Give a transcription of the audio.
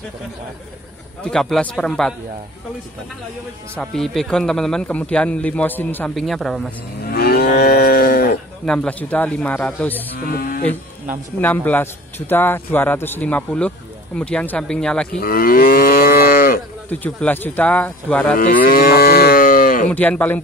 13 per 4. Ya. Sapi pegon teman-teman. Kemudian limosin sampingnya berapa Mas? 16.500.000. 16.250.000. Kemudian sampingnya lagi 17.250.000. Kemudian paling